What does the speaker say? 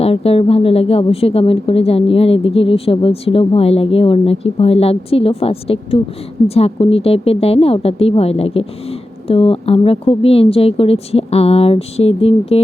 কার কার ভালো লাগে অবশ্যই কমেন্ট করে জানিও। আর এদিকে রুষা বলছিল ভয় লাগে, ওর নাকি ভয় লাগছিল। ফার্স্ট একটু ঝাঁকুনি টাইপের দেয় না, ওটাতেই ভয় লাগে। তো আমরা খুবই এনজয় করেছি। আর সেদিনকে।